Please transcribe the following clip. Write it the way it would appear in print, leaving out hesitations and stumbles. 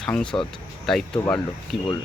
সাংসদ দায়িত্ব বাড়লো, কি বলবেন?